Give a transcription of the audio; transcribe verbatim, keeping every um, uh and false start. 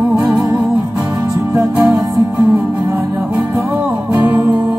Cinta kasihku hanya untukmu.